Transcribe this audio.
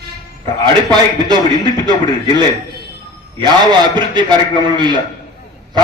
ಅಡಿಪಾಯಿಗೆ ಬಿದ್ದೋಗ್ಬಿಡಿ, ಹಿಂದಕ್ಕೆ ಬಿದ್ದೋಗ್ಬಿಟ್ಟಿದೆ ಜಿಲ್ಲೆ. ಯಾವ ಅಭಿವೃದ್ಧಿ ಕಾರ್ಯಕ್ರಮಗಳಿಲ್ಲ.